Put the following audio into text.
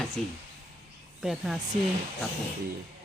4 854 ครับผม สี่